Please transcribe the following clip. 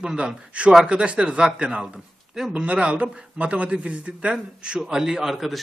Bunu da aldım. Şu arkadaşları zaten aldım. Değil mi? Bunları aldım. Matematik fizikten şu Ali arkadaşı.